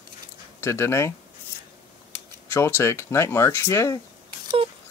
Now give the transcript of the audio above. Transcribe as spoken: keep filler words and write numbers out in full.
Dedenne, Joltik, Night March, yay!